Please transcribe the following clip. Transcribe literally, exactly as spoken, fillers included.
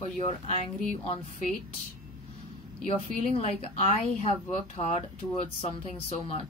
You're angry on fate. You're feeling like I have worked hard towards something so much.